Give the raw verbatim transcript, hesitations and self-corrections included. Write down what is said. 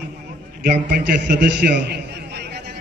ग्रामपंचायत सदस्य.